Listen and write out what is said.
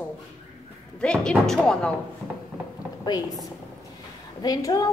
The internal base. The internal